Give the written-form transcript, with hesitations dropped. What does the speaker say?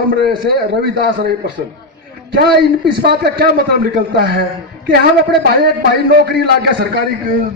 से रविदास रवि प्रसन्न। क्या इस बात का क्या मतलब निकलता है कि हम अपने भाई, एक भाई नौकरी लाग गया सरकारी।